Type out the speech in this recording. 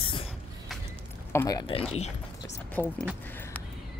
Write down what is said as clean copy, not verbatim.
Oh my god, Benji just pulled me.